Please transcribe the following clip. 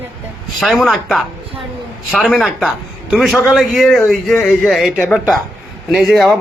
সাইমুন আক্তার, শারমিন আক্তার। তুমি সকালে গিয়ে এই যে এই ট্যাবলেটটা, মানে এই যে আবার।